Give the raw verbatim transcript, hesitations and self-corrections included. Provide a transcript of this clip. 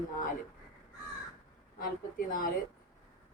നാല്, നാൽപ്പത്തി നാല്.